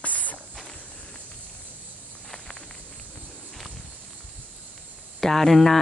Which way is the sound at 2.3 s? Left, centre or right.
Left.